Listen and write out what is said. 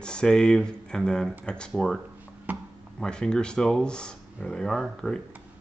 Save and then export my finger stills. There they are, great.